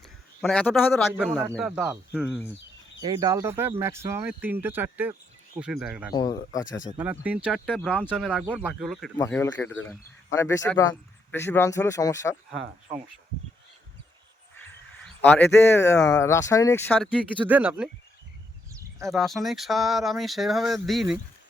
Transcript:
মানে এতটা হয়তো রাখবেন না আপনি। একটা ডাল, হুম হুম হুম। এই ডালটাতে ম্যাক্সিমাম আমি তিনটে চারটে কুশি রাখবো। ও আচ্ছা আচ্ছা। মানে তিন চারটে ব্রাঞ্চ আমি রাখবো, আর বাকিগুলো কেটে দেবো। বাকিগুলো কেটে দেবেন, মানে বেশি ব্রাঞ্চ হলে সমস্যা। হ্যাঁ, সমস্যা। আর এতে রাসায়নিক সার কি কিছু দেন আপনি? রাসায়নিক সার আমি সেভাবে দিইনি।